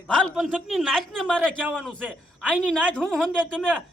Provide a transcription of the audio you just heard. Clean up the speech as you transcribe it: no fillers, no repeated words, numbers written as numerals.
ભાલ પંથકની નાચને મારે કહેવાનું છે. અહીંની નાચ હું હોંદે તમે.